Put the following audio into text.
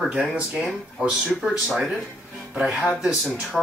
Getting this game, I was super excited, but I had this internal